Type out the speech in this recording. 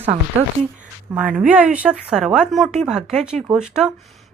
सांगतं की मानवी आयुष्यात सर्वात मोठी भाग्याची गोष्ट.